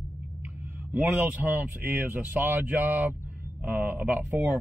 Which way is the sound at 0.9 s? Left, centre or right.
Right.